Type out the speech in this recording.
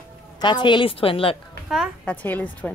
That's Haley's twin, look. Huh? That's Haley's twin.